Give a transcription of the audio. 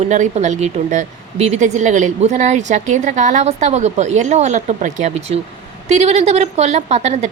മുന്നറിയിപ്പ് നൽകിയിട്ടുണ്ട്. വിവിധ ജില്ലകളിൽ ബുധനാഴ്ച കേന്ദ്ര കാലാവസ്ഥാ വകുപ്പ് യെല്ലോ അലർട്ടും പ്രഖ്യാപിച്ചു. തിരുവനന്തപുരം, കൊല്ലം, പത്തനംതിട്ട.